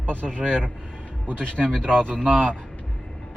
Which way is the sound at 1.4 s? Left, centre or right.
Left.